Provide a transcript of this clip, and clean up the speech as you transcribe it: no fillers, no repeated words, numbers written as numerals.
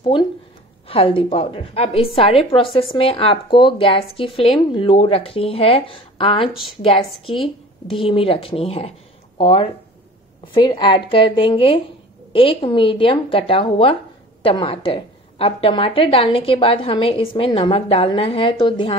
हल्दी पाउडर। अब इस सारे प्रोसेस में आपको गैस की फ्लेम लो रखनी है, आंच गैस की धीमी रखनी है। और फिर ऐड कर देंगे एक मीडियम कटा हुआ टमाटर। अब टमाटर डालने के बाद हमें इसमें नमक डालना है, तो ध्यान